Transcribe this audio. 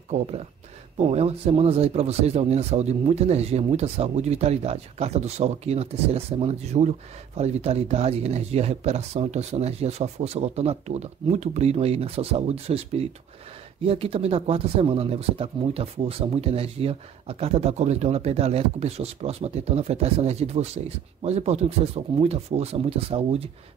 Cobra. Bom, é umas semanas aí para vocês da Unindo a Saúde, muita energia, muita saúde e vitalidade. A carta do Sol aqui na terceira semana de julho fala de vitalidade, energia, recuperação, então sua energia, sua força voltando a toda. Muito brilho aí na sua saúde e seu espírito. E aqui também na quarta semana, né? Você tá com muita força, muita energia. A carta da cobra, então, ela pede alerta com pessoas próximas, tentando afetar essa energia de vocês. Mas é importante que vocês estão com muita força, muita saúde.